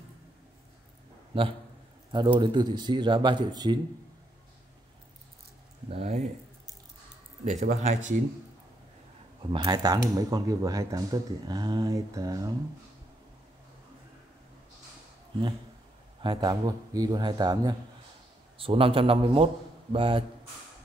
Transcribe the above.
Đây, Rado đến từ Thụy Sĩ giá 3,9 triệu. Đấy, để cho bác 29. Còn mà 28 thì mấy con kia vừa 28 tất thì 28 nhé. 28 luôn, ghi luôn 28 nhé. Số 551 3.